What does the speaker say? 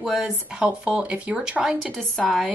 Was helpful if you were trying to decide.